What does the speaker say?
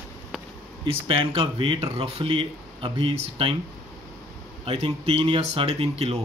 इस पैन का वेट रफली अभी इस time I think 3 या 3.5 किलो।